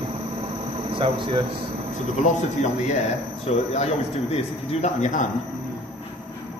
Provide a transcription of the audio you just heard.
Celsius. So the velocity on the air, so I always do this, if you do that on your hand,